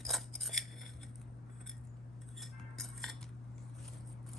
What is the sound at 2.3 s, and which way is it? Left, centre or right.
Cutlery, centre.